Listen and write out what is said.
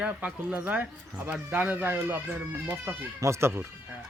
পাকুল্লা যায়, আবার ডানে যায় হলো আপনার মস্তাপুর। মস্তাপুর। হ্যাঁ।